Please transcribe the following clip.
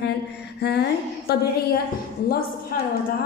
هاي طبيعية. الله سبحانه وتعالى.